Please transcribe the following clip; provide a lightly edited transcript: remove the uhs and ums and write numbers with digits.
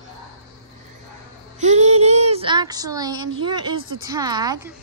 And it is actually, and here is the tag.